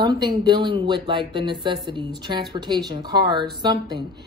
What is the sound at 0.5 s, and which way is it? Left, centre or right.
A woman's voice, right.